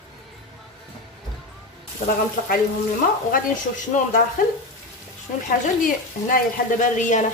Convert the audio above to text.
دابا غنطلق عليهم الماء وغادي نشوف شنو داخل، شنو الحاجة اللي هنايا. بحال دابا الريانه.